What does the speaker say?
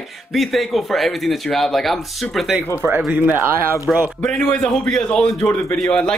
Be thankful for everything that you have. Like, I'm super thankful for everything that I have, bro. But anyways, I hope you guys all enjoyed the video. And like